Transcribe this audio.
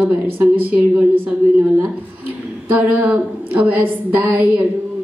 तपाईँहरूसँग सेयर गर्नु सक्दिनँ होला, तर अब एज दाईहरू।